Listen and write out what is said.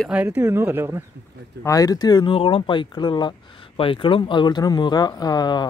1700 അല്ലേ പറഞ്ഞത്? 1700ഓളം പൈക്കളും അതുപോലെ തന്നെ മുറ.